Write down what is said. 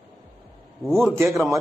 ஊர் கேட்குற மாதிரி.